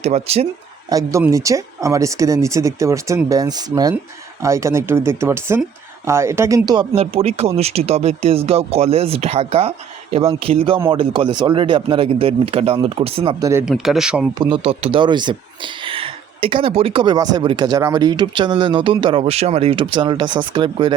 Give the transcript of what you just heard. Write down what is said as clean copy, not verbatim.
পাচ্ছেন একদম নিচে, আমার স্ক্রিনের নিচে দেখতে পাচ্ছেন ব্যান্সম্যান, এখানে একটু দেখতে পাচ্ছেন। এটা কিন্তু আপনার পরীক্ষা অনুষ্ঠিত হবে তেজগাঁও কলেজ ঢাকা এবং খিলগাঁও model college. Already আপনারা কিন্তু admit card download করছেন, আপনার অ্যাডমিট কার্ডের সম্পূর্ণ তথ্য দেওয়া রয়েছে। এখানে পরীক্ষা হবে বাছাই পরীক্ষা। যারা আমার ইউটিউব চ্যানেলে নতুন তারা অবশ্যই আমার ইউটিউব চ্যানেলটা সাবস্ক্রাইব করে।